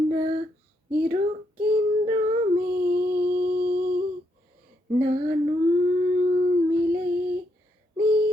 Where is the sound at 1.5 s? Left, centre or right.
Right.